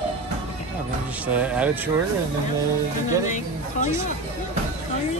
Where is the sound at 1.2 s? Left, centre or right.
Centre.